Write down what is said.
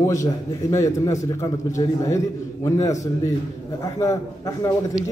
موجه لحماية الناس اللي قامت بالجريمة هذه، والناس اللي إحنا وقت.